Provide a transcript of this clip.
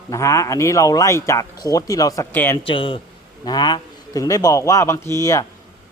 นะฮะอันนี้เราไล่จากโค้ดที่เราสแกนเจอนะฮะถึงได้บอกว่าบางทีอ่ะ